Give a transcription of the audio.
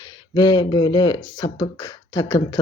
Ve böyle sapık, takıntılı.